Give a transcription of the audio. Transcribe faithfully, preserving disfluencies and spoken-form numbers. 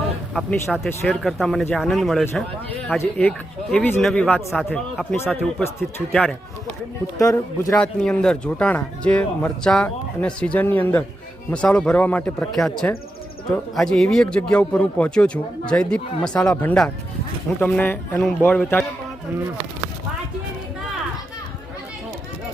આપની સાથે શેર કરતાં મને જે આનંદ મળે છે, આજે એક એવી જ નવી વાત સાથે આપની સાથે ઉપસ્થિત છું. ત્યારે ઉત્તર ગુજરાતની અંદર જોટાણા, જે મરચાં અને સિઝનની અંદર મસાલો ભરવા માટે પ્રખ્યાત છે, તો આજે એવી એક જગ્યા ઉપર હું પહોંચ્યો છું, જયદીપ મસાલા ભંડાર. હું તમને એનું બોર્ડ બતાવી. હમ.